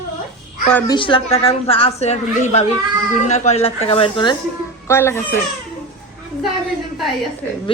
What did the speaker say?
কয় 20 লাখ টাকার মতো আছে। এখন দেখি ভাবি গুইন্না কয় লাখ টাকা বাইর করে, কয় লাখ আছে? যা কইছেন তাই আছে।